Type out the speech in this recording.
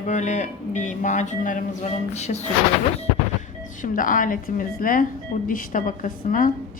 Böyle bir macunlarımız var. Onu dişe sürüyoruz. Şimdi aletimizle bu diş tabakasına.